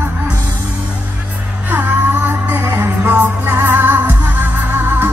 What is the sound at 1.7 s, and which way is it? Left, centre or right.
Music, right.